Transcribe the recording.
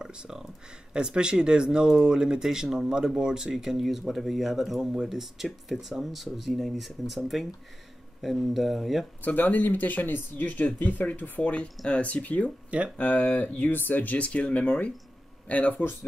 So especially there's no limitation on motherboard, so you can use whatever you have at home where this chip fits on, so Z97 something. And yeah. So the only limitation is use the Z3240 CPU. Yeah. Use G-Skill memory. And of course,